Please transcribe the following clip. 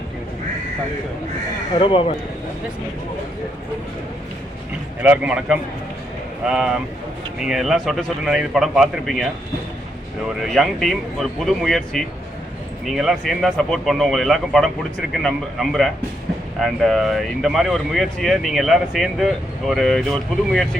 अरे बाबा. எல்லாருக்கும் வணக்கம். நீங்கள் எல்லாம் சொட்டு சொட்டு நனையுது படம் பார்த்துருப்பீங்க. இது ஒரு யங் டீம், ஒரு புது முயற்சி. நீங்கள் எல்லாம் சேர்ந்து தான் சப்போர்ட் பண்ணணும். உங்களை எல்லாருக்கும் படம் பிடிச்சிருக்குன்னு நம்புகிறேன். அண்ட் இந்த மாதிரி ஒரு முயற்சியை நீங்கள் எல்லாரும் சேர்ந்து இது ஒரு புது முயற்சி.